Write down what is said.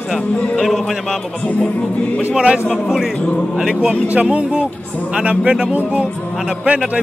Lakini kufanya mambo makubwa. Mheshimiwa Rais Magufuli alikuwa mcha Mungu, anampenda Mungu, anapenda taifa.